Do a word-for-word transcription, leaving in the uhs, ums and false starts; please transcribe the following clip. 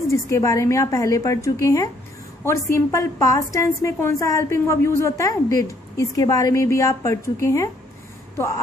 जिसके बारे में आप पहले पढ़ चुके हैं। और simple past tense में कौन सा helping verb use होता है? डिड, इसके बारे में भी आप पढ़ चुके हैं। तो।